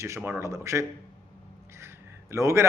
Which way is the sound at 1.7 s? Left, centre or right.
Right.